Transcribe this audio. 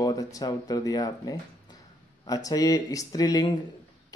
बहुत अच्छा उत्तर दिया आपने। अच्छा, ये स्त्रीलिंग।